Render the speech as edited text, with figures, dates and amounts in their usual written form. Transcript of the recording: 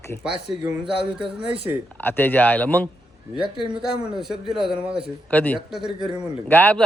500 घेऊन जाऊ दे, त्याचं नाही शे. त्याच्या आईला मग. एकटे मी काय म्हणलो, शब्द दिला होता ना मगाशी. कधी? एकटा तरी करीन म्हणलं. गायब.